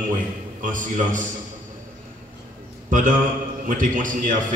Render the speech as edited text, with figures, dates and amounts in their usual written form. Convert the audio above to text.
Mwen an silans. Pandan mwen te kontinye ap fè.